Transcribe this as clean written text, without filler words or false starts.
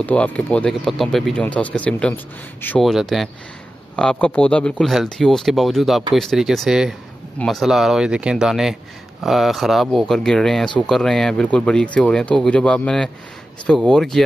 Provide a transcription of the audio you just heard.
तो आपके पौधे के पत्तों पे भी जो था उसके सिम्टम्स शो हो जाते हैं। आपका पौधा बिल्कुल हेल्थी हो, उसके बावजूद आपको इस तरीके से मसला आ रहा हो, ये देखें दाने ख़राब होकर गिर रहे हैं, सूख रहे हैं, बिल्कुल बारीक से हो रहे हैं। तो जब आप मैंने इस पर गौर किया।